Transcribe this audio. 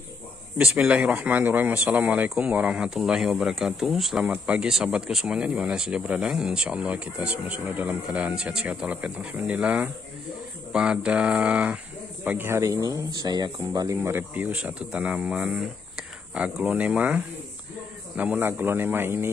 Bismillahirrahmanirrahim. Assalamualaikum warahmatullahi wabarakatuh. Selamat pagi sahabatku semuanya di mana saja berada. Insya Allah kita semua selalu dalam keadaan sehat-sehat walafiat. Alhamdulillah. Pada pagi hari ini saya kembali mereview satu tanaman aglonema. Namun aglonema ini